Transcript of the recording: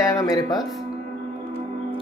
आएगा मेरे पास।